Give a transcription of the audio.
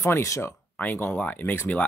Funny show. I ain't gonna lie. It makes me laugh.